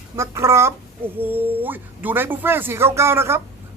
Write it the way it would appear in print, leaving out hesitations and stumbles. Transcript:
นะครับ โอ้โห อยู่ในบุฟเฟ่499 นะครับ